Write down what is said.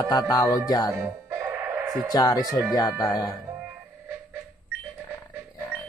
Tatawag dyan. Si Charizard yata yan. Yan, yan.